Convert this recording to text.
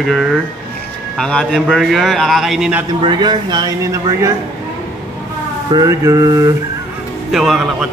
Burger. Ang ating burger. Ang kakainin natin burger. Kakainin na burger. Burger. Yawa ka lang.